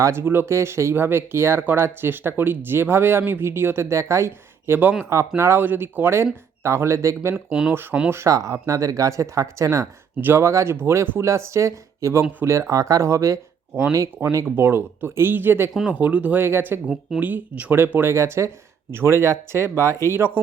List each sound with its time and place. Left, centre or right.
0.0 s speech: right
8.1 s speech: right
10.2 s speech: right